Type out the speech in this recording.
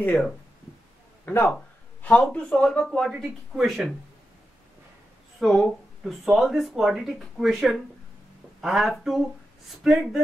Here. Now, how to solve a quadratic equation? So to solve this quadratic equation, I have to split this.